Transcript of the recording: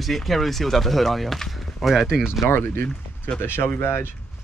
See, can't really see without the hood on, yo. Oh yeah, I think it's gnarly, dude. It's got that Shelby badge.